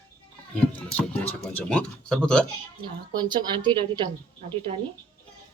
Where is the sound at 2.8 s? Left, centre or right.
Centre.